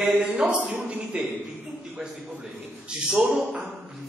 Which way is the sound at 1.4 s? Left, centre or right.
Centre.